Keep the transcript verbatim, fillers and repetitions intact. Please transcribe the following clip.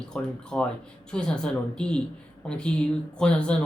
คนคอยช่วยสนับสนุนที่บางทีคนสนับสนุน